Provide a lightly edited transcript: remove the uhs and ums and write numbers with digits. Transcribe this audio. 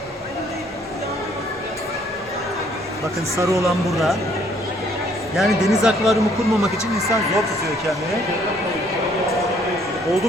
Bakın sarı olan burada. Yani deniz akvaryumu kurmamak için insan zor tutuyor kendini. Oldukça.